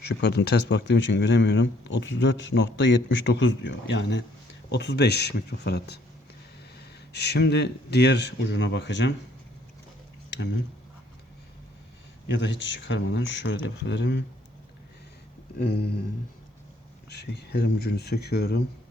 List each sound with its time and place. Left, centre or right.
0.0 s speech: left
12.3 s speech: left
15.5 s speech: left
17.1 s speech: left